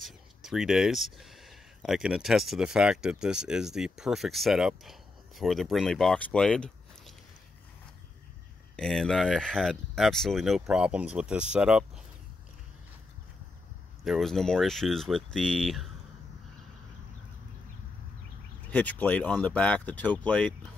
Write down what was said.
3 days, I can attest to the fact that this is the perfect setup for the Brinly BoxBlade. And I had absolutely no problems with this setup. There was no more issues with the hitch plate on the back, the toe plate.